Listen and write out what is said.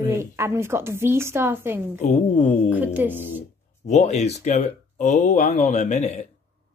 And we've got the VSTAR thing. Ooh. Could this... What is going... Oh, hang on a minute.